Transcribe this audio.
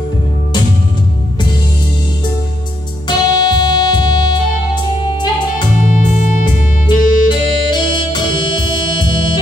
(no speech)